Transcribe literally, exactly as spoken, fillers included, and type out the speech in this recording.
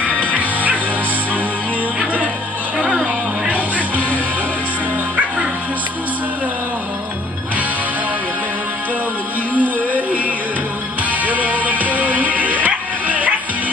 They're singing deck the halls, but it's not like Christmas at all. I remember when you were here and all the fun we had.